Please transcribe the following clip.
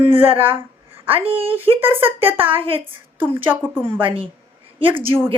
जरा. आणि ही तर सत्यता आहेच, तुमच्या कुटुंबाने एक जीव.